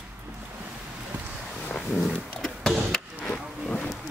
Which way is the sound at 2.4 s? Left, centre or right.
Centre.